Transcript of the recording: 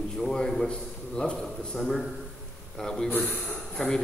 Enjoy what's left of the summer. We were coming.